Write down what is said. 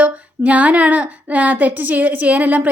ഞാനാണ് തെറ്റ് ചെയ്യാനെല്ലാം.